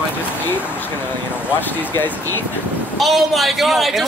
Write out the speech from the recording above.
I just ate. I'm just going to watch these guys eat. Oh my god, I just